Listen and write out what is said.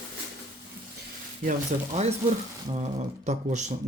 Я взяв айсберг, також.